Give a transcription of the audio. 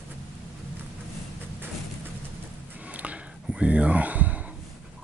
We'll.